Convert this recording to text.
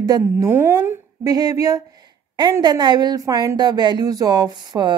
The known behavior, and then I will find the values of